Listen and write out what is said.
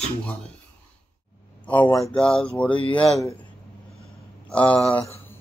200. All right, guys. Well, there you have it.